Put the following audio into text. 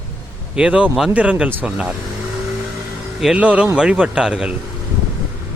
ஏதோ மந்திரங்கள் சொன்னார். எல்லோரும் வழிபட்டார்கள்.